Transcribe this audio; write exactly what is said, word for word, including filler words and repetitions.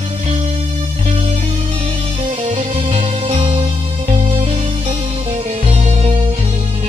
(no speech)